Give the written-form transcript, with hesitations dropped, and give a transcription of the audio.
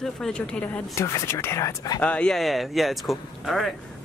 Do it for the Jotato Heads. Do it for the Jotato Heads. Okay. Yeah, it's cool. All right.